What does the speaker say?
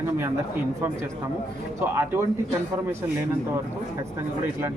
మీ అందరికీ ఇన్ఫార్మ్ చేస్తాము. సో అటువంటి కన్ఫర్మేషన్ లేనంత వరకు ఖచ్చితంగా కూడా ఇట్లాంటి.